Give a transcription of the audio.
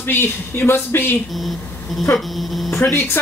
You must be pretty excited.